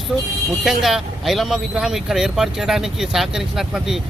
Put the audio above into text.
ముఖ్యంగా ఐలమ్మ విగ్రహం ఇక్కడ ఏర్పాటు చేయడానికి సహకరించినటువంటి